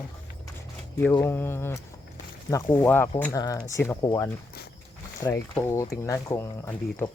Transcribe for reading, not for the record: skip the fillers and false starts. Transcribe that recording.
Yung nakuha ko na sinukuan. Try ko tingnan kung andito.